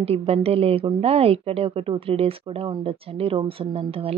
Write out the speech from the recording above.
ఇబ్బందే లేకుండా ఇక్కడే ఒక 2-3 డేస్ కూడా ఉండొచ్చండి రూమ్స్ ఉన్నందువల్ల.